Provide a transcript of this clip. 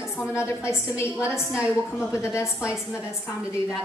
On another place to meet, let us know. We'll come up with the best place and the best time to do that.